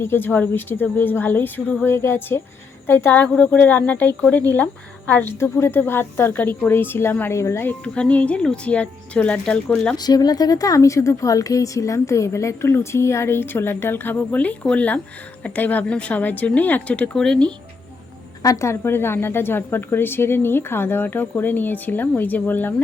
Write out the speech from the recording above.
এদিকে ঝড় বৃষ্টি তো বেশ ভালোই শুরু হয়ে গেছে, তাই তাড়াহুড়ো করে রান্নাটাই করে নিলাম। আর দুপুরে তো ভাত তরকারি করেইছিলাম, আর এবেলা একটুখানি এই যে লুচি আর ছোলার ডাল করলাম। সেবেলা থেকে তো আমি শুধু ফল খেয়েছিলাম, তো এবেলা একটু লুচি আর এই ছোলার ডাল খাবো বলেই করলাম। আর তাই ভাবলাম সবার জন্যই একচোটে করে নিই। আর তারপরে রান্নাটা ঝটপট করে সেরে নিয়ে খাওয়া দাওয়াটাও করে নিয়েছিলাম। ওই যে বললাম না,